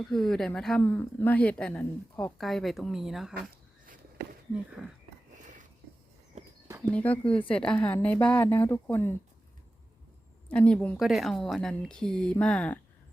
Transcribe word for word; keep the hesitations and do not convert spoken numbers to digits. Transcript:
ก็คือได้มาทำมาเฮ็ดอันนั้นคอกไก่ไว้ตรงนี้นะคะ นี่ค่ะ อันนี้ก็คือเศษอาหารในบ้านนะคะทุกคน อันนี้บุ๋มก็ได้เอาอันนั้นขี้มา